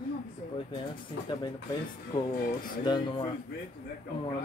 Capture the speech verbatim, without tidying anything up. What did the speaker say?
Depois vem assim também no pescoço, dando uma, uma.